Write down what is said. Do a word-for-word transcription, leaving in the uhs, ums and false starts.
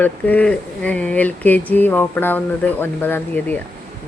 അവൾക്ക് L K G open ആവുന്നത് ഒൻപതാം തീയതിയാണ്.